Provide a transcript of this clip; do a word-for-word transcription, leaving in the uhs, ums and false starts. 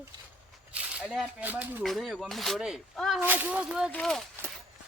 એટલે આ પેલ બાજુ રોડે, ગામની જોડે. હા હા, જુઓ જુઓ જુઓ.